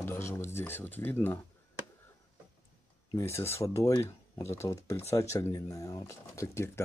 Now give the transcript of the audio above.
Даже вот здесь вот видно, вместе с водой, вот эта вот пыльца чернильная, вот такие.